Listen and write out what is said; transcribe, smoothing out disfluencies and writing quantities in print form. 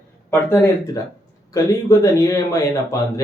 ಪಡ್ತಾನೆ ಇರ್ತೀರ. ಕಲಿಯುಗದ ನಿಯಮ ಏನಪ್ಪಾ ಅಂದ್ರೆ.